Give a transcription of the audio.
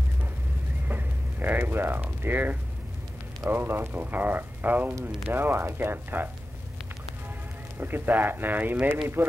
Very well, dear old Uncle Hart. Oh, no, I can't type. Look at that now. You made me put